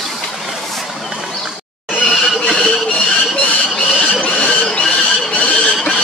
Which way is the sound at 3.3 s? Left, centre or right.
Left.